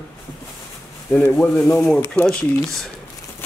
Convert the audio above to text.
And it wasn't no more plushies.